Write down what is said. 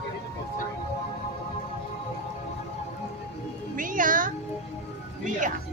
Mia! Mia!